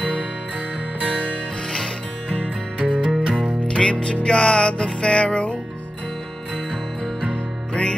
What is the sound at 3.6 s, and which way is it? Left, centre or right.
Music, centre.